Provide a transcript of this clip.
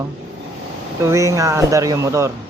Tuwing aandar yung motor.